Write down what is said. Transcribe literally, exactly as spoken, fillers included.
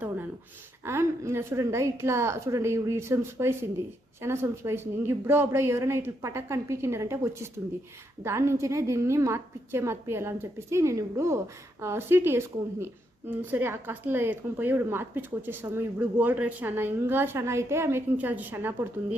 ఉన్నాను. అండ్ చూడండి, ఇట్లా చూడండి, ఇప్పుడు ఈ సమ్ స్పైసింది, చాలా సమ్ స్పైసింది. ఇంక ఇప్పుడు అప్పుడు ఎవరైనా ఇట్లా పటక్ అని పీకినారంటే వచ్చిస్తుంది. దాని నుంచినే దీన్ని మార్పిచ్చే మార్పియాలని చెప్పేసి నేను ఇప్పుడు సీటీ వేసుకుంటున్నాను. సరే, ఆ కాస్తలో ఎత్తుకొని పోయి ఇప్పుడు మార్పించుకొచ్చేస్తాము. ఇప్పుడు గోల్డ్ రేట్ చాలా ఇంకా చాలా అయితే ఆ మేకింగ్ ఛార్జ్ చాలా పడుతుంది.